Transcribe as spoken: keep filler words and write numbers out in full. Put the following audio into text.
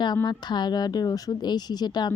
আমার থাইরয়েডের ওষুধ, এই শিশিটা।